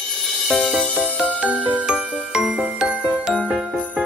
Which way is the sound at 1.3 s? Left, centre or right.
Right.